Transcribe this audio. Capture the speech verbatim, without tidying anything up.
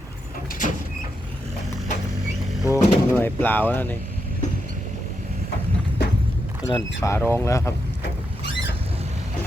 โอ้เหนื่อยเปล่านะนี่ นั่นฝารองแล้วครับ